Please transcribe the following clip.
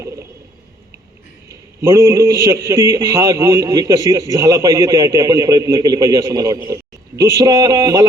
म्हणून शक्ती हा गुण विकसित झाला पाहिजे, त्यासाठी आपण प्रयत्न केले पाहिजे असं मला वाटतं. दुसरा मला.